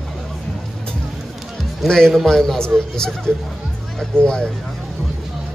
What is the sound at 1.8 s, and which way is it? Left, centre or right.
A man's voice, centre.